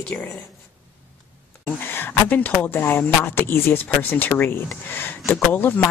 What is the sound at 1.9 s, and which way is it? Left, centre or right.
Speech, left.